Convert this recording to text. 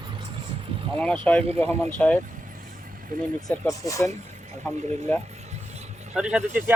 মাওলানা সাহেবুর রহমান সাহেব তিনি মিক্সার করতেছেন, আলহামদুলিল্লাহ। সরিষা দিতেছি।